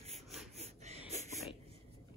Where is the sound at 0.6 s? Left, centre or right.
Centre.